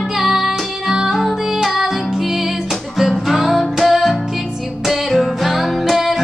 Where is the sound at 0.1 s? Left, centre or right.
Centre.